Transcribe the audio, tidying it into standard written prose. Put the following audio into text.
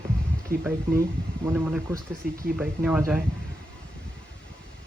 কি বাইক নেই, মনে মনে খুঁজতেছি কি বাইক নেওয়া যায়।